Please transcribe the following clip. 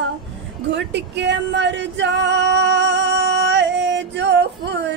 घुट के मर जाए जो।